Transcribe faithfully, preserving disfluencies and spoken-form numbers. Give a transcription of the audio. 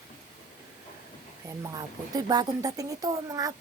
Ayan mga apo. Ito'y bagong dating ito mga apo.